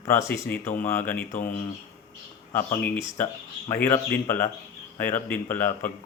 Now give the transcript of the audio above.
Process nitong mga ganitong pangingisda. Mahirap din pala. Mahirap din pala pag